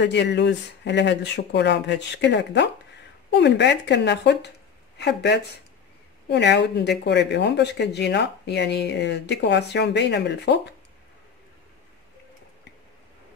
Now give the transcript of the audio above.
ديال اللوز على هذا الشوكولا بهذا الشكل هكذا، ومن بعد كناخذ حبات ونعاود نديكوري بهم باش كتجينا يعني décoration باينة من الفوق.